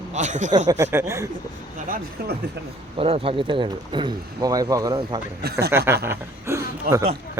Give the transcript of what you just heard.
โอ้ยขนาดนี้ ก็นอนพักอยู่เทิงกัน บ่ไหวพ่อก็นอนพัก.